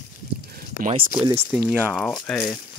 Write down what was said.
Mais coelestinha.